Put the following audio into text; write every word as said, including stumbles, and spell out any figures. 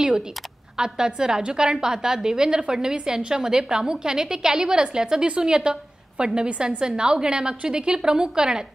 होती. आत्ताचं राजकारण पाहता देवेंद्र फडणवीस यांच्यामध्ये प्रामुख्याने ते कॅलिबर असल्याचं दिसून येतं. फडणवीसांचं नाव घेण्यामागची देखील प्रमुख कारण आहेत.